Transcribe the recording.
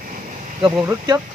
Gầm còn rất chất.